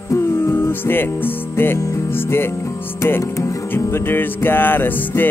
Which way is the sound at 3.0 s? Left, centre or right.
Left.